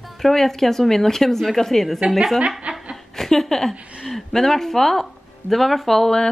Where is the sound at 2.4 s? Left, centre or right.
Right.